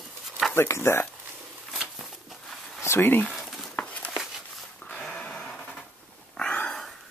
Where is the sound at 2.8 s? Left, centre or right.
Left.